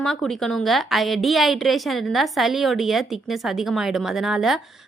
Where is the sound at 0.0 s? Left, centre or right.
Centre.